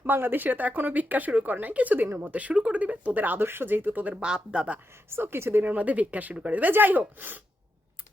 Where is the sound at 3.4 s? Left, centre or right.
Right.